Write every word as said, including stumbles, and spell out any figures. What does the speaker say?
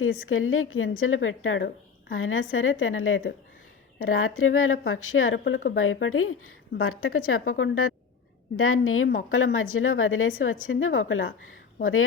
తీసుకెళ్ళి గింజలు పెట్టాడు. అయినా సరే తినలేదు. రాత్రివేళ పక్షి అరుపులకు భయపడి భర్తకు చెప్పకుండా దాన్ని మొక్కల మధ్యలో వదిలేసి వచ్చింది వకుళ. ఉదయం.